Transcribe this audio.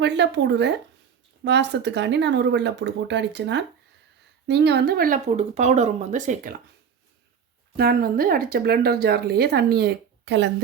வெள்ளைப்பூடுற வாசத்துக்காண்டி நான் ஒரு வெள்ளைப்பூடு போட்டு அடித்தேன். நீங்கள் வந்து வெள்ளைப்பூடு பவுடரும் வந்து சேர்க்கலாம். நான் வந்து அடித்த பிளெண்டர் ஜார்லேயே தண்ணியை கலந்து.